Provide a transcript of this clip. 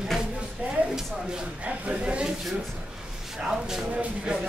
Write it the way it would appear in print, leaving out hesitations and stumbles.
And you stand at the base.